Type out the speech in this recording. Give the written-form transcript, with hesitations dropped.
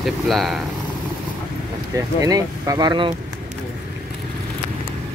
Sip lah. Oke, ini Pak Parno.